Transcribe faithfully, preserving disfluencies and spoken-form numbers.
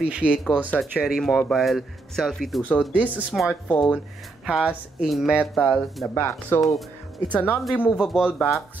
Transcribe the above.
Appreciate ko sa Cherry Mobile Selfie two. So this smartphone has a metal na back. So it's a non-removable back.